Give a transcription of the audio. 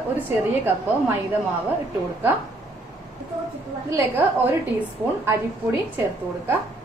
ഒരു ചെറിയ കപ്പ് മൈദ മാവ് ഇട്ട് കൊടുക്കുക. ഇതിലേക്ക് 1 ടീസ്പൂൺ അരിപ്പൊടി ചേർത്ത് കൊടുക്കുക.